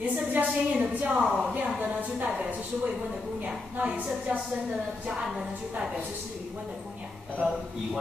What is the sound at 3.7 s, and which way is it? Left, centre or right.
Speech, right.